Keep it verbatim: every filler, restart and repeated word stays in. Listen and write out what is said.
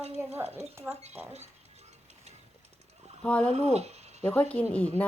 Jag vill ha lite vatten. พอแล้วลูก เดี๋ยวค่อยกินอีกนะ。